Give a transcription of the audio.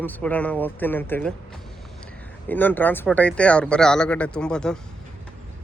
ತುಂಬಿಸ್ಬಿಡೋಣ, ಹೋಗ್ತೀನಿ ಅಂತೇಳಿ. ಇನ್ನೊಂದು ಟ್ರಾನ್ಸ್ಪೋರ್ಟ್ ಐತೆ, ಅವ್ರು ಬರೀ ಆಲೂಗಡ್ಡೆ ತುಂಬೋದು.